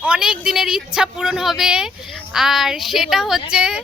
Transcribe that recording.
অনেক দিনের ইচ্ছা পূরণ হবে, আর সেটা হচ্ছে।